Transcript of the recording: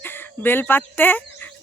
Bell পাততে।